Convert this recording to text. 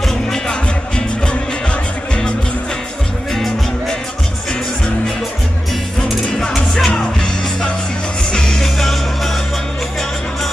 Esta situación que ya no la aguanto, ya no la.